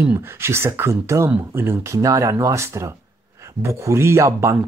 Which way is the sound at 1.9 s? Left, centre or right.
Right.